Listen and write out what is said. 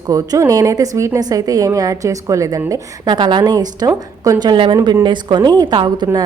చేసుకోవచ్చు. నేనైతే స్వీట్నెస్ అయితే ఏమీ యాడ్ చేసుకోలేదండి, నాకు అలానే ఇష్టం. కొంచెం లెమన్ పిండేసుకొని తాగుతున్నాను.